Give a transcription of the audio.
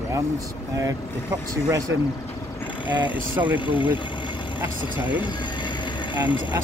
Around. Epoxy resin is soluble with acetone, and